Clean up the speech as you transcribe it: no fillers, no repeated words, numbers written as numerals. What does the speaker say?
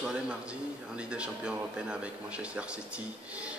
Soirée mardi en Ligue des Champions européenne avec Manchester City.